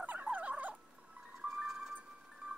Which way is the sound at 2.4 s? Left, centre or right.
Right.